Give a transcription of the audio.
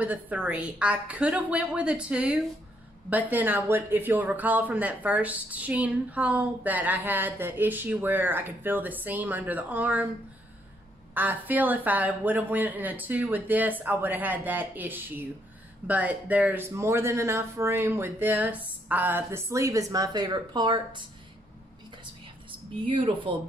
With a 3. I could have went with a 2, but then I would, if you'll recall from that first Shein haul that I had the issue where I could feel the seam under the arm. I feel if I would have went in a 2 with this, I would have had that issue. But there's more than enough room with this. The sleeve is my favorite part because we have this beautiful